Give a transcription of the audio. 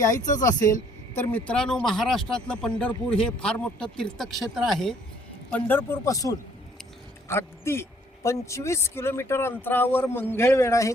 यायचंच असेल तर मित्रांनो, महाराष्ट्रातलं पंढरपूर हे फार मोठं तीर्थक्षेत्र आहे. पंढरपूरपासून अगदी 25 किलोमीटर अंतरावर मंगळवेढा हे.